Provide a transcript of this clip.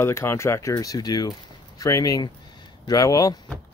Other contractors who do framing, drywall.